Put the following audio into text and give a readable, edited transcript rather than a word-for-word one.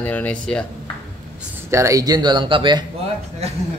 Indonesia. Secara izin udah lengkap ya. Boleh.